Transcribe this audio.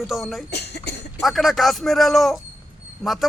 ఉన్నాయి. అక్కడ కాశ్మీరాలో మతం.